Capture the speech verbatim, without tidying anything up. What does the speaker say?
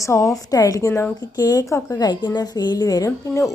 Soft ആയിരിക്കും, നമുക്ക് കേക്കൊക്കെ കഴിക്കുന്ന ഫീൽ വരും. പിന്നെ.